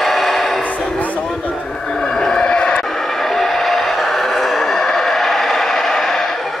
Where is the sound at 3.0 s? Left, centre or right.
Centre.